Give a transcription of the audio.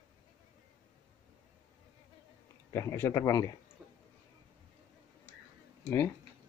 Udah nggak bisa terbang dia. Ini.